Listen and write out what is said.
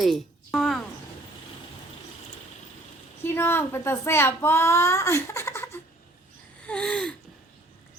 พี่น้องเป็นตาแซ่บบ่